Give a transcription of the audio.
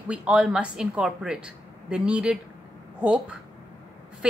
We all must incorporate the needed hope, faith.